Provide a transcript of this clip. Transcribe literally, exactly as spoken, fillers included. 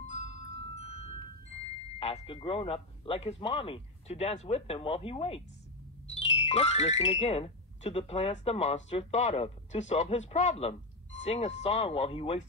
Ask a grown-up, like his mommy, to dance with him while he waits. Let's listen again to the plans the monster thought of to solve his problem. Sing a song while he waits.